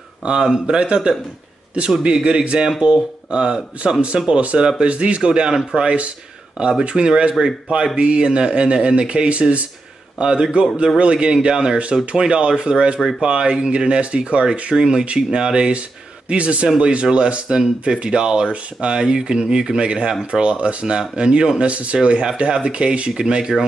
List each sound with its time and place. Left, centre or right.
0.2 s speech: centre
10.1 s speech: centre
11.8 s speech: right
16.6 s speech: centre